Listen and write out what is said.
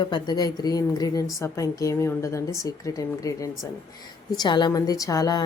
పెద్దగా ఈ 3 ఇంగ్రీడియంట్స్ తప్ప ఇంకేమీ ఉండదండి సీక్రెట్ ఇంగ్రీడియంట్స్ అని. ఇది చాలామంది చాలా.